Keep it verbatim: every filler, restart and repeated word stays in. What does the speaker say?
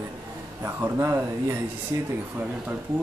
La jornada de diez a diecisiete que fue abierto al público.